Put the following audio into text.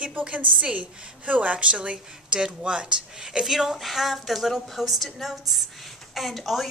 People can see who actually did what. If you don't have the little Post-it notes and all